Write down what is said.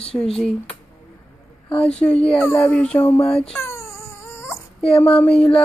Susie. Hi, Susie, I love you so much. Yeah, Mommy, you love.